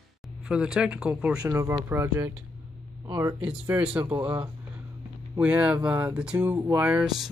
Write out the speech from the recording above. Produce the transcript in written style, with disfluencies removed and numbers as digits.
For the technical portion of our project, it's very simple. We have the two wires.